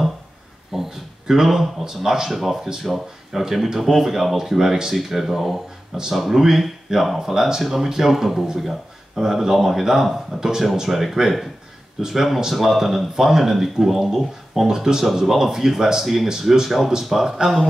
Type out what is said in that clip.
Want Keulen had zijn nachtsjef afgeschaft. Ja, jij moet naar boven gaan, want je werkzekerheid behouden. En Saarlouis, ja, maar Valencia, dan moet jij ook naar boven gaan. En we hebben het allemaal gedaan. En toch zijn we ons werk kwijt. Dus we hebben ons er laten vangen in die koehandel. Maar ondertussen hebben ze wel in 4 vestigingen serieus geld bespaard. En er